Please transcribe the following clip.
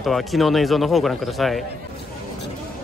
あとは昨日の映像の方をご覧ください。